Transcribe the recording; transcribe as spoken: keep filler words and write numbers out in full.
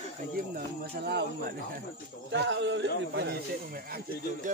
Agim na masala um ma.